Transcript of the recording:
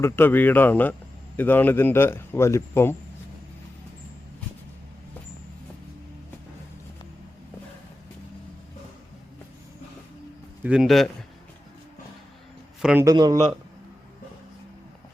ഇട്ട വീടാണ്. ഇതാണ് ഇതിന്റെ വലിപ്പം. ഇതിന്റെ ഫ്രണ്ട് എന്നുള്ള.